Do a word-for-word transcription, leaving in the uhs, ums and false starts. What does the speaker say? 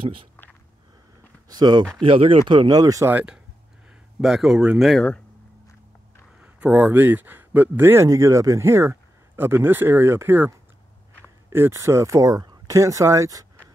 So yeah, they're gonna put another site back over in there for R Vs. But then you get up in here, up in this area up here, it's uh, for tent sites.